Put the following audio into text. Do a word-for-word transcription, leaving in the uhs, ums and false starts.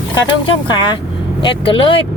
ค่ะท่านผู้ชมค่ะแอดก็เลย